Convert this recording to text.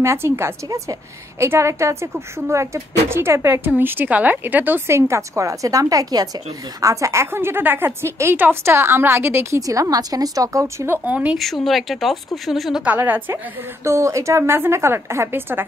Matching কাজ, ঠিক আছে। এটা আরেকটা আছে খুব সুন্দর একটা পিচি টাইপের একটা মিষ্টি কালার, এটাতেও সেম কাজ করা আছে, দামটা একই আছে। আচ্ছা, এখন যেটা দেখাচ্ছি এই টপসটা আমরা আগে দেখিয়েছিলাম, মাঝখানে স্টক আউট ছিল, অনেক সুন্দর একটা টপস, খুব সুন্দর সুন্দর কালার আছে। তো এটা ম্যাজেন্টা কালার, হ্যাঁ পেজটা।